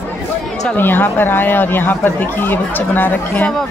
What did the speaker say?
चलो यहाँ पर आए और यहाँ पर देखिए ये बच्चे बना रखे हैं।